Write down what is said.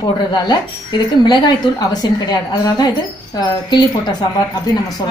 போடுறதால இதுக்கு மிளகாய் தூள் அவசியம் கிடையாது. அதனால தான் இது கிள்ளி போட்ட சாம்பார் அப்படின்னு நம்ம சொல்றோம்.